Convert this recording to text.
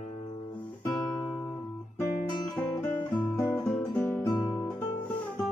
(no speech)